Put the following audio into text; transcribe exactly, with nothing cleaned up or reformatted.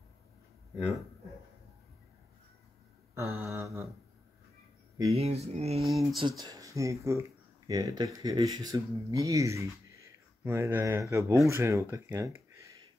Jo. A jediný, co to jako je, tak je, že se bíží. Má je tady nějaká bouře nebo tak nějak.